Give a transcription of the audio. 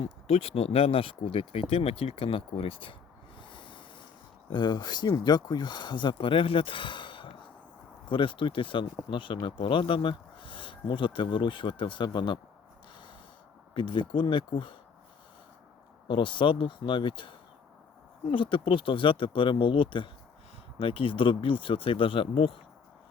Точно не нашкодить, а йтиме тільки на користь. Всім дякую за перегляд. Користуйтеся нашими порадами. Можете вирощувати в себе на підвіконнику розсаду навіть. Можете просто взяти, перемолоти на якійсь дробілці оцей даже мох.